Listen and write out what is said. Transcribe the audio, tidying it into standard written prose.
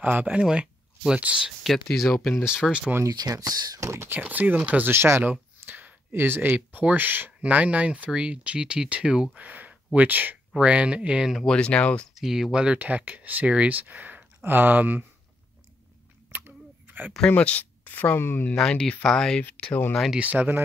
But anyway, let's get these open. This first one, you can't see them because the shadow, is a Porsche 993 GT2, which ran in what is now the WeatherTech series. Pretty much from 95 till 97, I